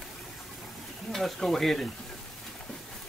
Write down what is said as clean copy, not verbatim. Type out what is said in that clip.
Now let's go ahead and